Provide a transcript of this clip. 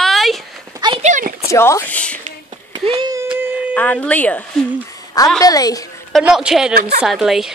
Are you doing it? Josh. And Leah. And Billy. But not Jaden, sadly.